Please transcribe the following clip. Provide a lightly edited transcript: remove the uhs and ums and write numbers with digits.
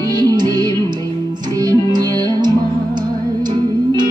Niệm mình xin nhớ mãi.